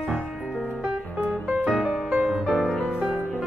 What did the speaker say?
(no speech)